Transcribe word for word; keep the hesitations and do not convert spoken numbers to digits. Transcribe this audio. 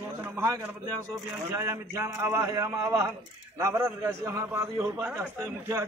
మహాగణపత్యా సోభ్యం ధ్యాయామి ధ్యాన ఆవాహయామ ఆవాహన నవరత్న పాదయోః పాదహస్తే ముఖ్య.